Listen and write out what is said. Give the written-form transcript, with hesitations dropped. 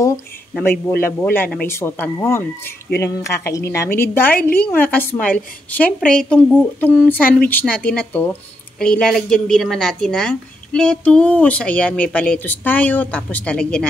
Na may bola-bola, na may sotanghon. Yun ang kakainin namin ni Darling, mga kasmile. Siyempre, itong sandwich natin na to, ay lalagyan din naman natin ng lettuce. Ayan, may paletus tayo. Tapos, talagyan